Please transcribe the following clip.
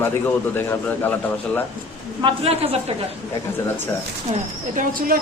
মাদি কবুতর দেখেন আপনারা কালারটা মাশাআল্লাহ। মাত্র 1000 টাকা। 1000, আচ্ছা। হ্যাঁ, এটা হচ্ছে।